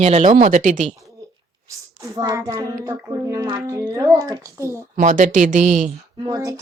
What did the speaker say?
ఆజ్ఞలలో మొదటిది. వాగ్దానంతో కూడిన మాటల్లో ఒకటి. మొదటిది. మొదటి.